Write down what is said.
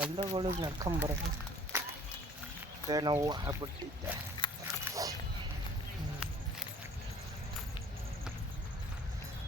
ಎಲ್ಲಗಳಿಗೆ ನಡ್ಕೊಂಬರೋದು ನೋವು ಆಗ್ಬಿಟ್ಟಿದೆ.